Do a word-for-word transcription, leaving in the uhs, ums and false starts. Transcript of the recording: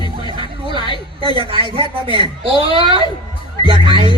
ไปหันรู้ไหล เจ้าอยากอายแท้ป่ะแม่ โอ้ย อยากอาย